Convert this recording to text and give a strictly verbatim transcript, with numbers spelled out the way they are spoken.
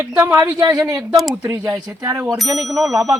એકદમ આવી જાય છે ને એકદમ ઉતરી જાય છે, ત્યારે ઓર્ગેનિકનો લાંબા.